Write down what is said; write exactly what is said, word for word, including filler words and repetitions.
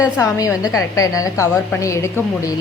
சாமியை வந்து கரெக்டாக என்னால் கவர் பண்ணி எடுக்க முடியல.